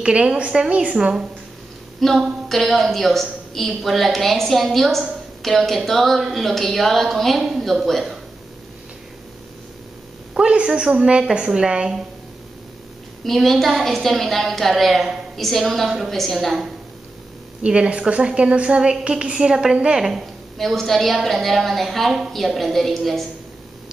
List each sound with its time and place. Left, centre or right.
0.0 s a woman's voice: centre
0.9 s a woman's voice: centre
2.0 s a woman's voice: centre
10.3 s a woman's voice: right
13.2 s a woman's voice: centre
17.6 s a woman's voice: right
20.5 s a woman's voice: centre